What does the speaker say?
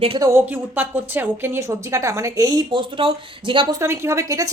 দেখলে তো ও কি উৎপাত করছে, ওকে নিয়ে সবজি কাটা, মানে এই পোস্তটাও, ঝিঙা পোস্ত আমি কীভাবে কেটেছি।